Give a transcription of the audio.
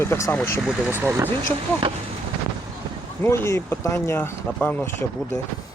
Так само ще буде в основі Зінченко. Ну і питання, напевно, що буде.